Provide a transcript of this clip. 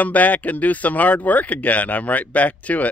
Come back and do some hard work again. I'm right back to it.